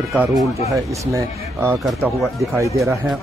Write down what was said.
का रोल जो है इसमें करता हुआ दिखाई दे रहा है।